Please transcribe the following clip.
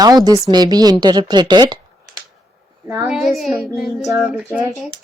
Now this may be interpreted. Now this may be interpreted.